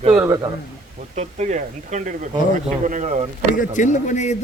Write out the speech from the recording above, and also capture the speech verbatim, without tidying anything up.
ಇರ್ಬೇಕಲ್ಲ. ಒತ್ತೊತ್ತಿಗೆ ಅಂಟ್ಕೊಂಡಿರ್ಬೇಕು ದ್ರಾಕ್ಷಿ ಗೊನೆಗಳು. ಈಗ ಚಿನ್ನ ಕೊನೆ.